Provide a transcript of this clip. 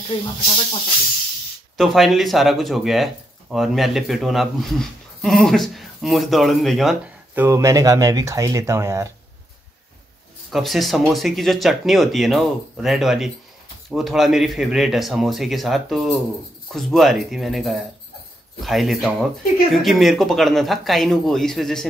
Tray में फटाफट पहुंचा। तो फाइनली सारा कुछ हो गया है और मैं पेटोन आप मुस दौड़न में, तो मैंने कहा मैं भी खा ही लेता हूँ यार। कब से समोसे की जो चटनी होती है ना वो रेड वाली, वो थोड़ा मेरी फेवरेट है समोसे के साथ, तो खुशबू आ रही थी, मैंने कहा यार खा ही लेता हूँ अब, क्योंकि मेरे को पकड़ना था काइनू को, इस वजह से।